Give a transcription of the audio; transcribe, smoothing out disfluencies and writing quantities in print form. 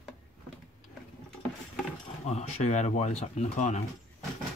I'll show you how to wire this up in the car now.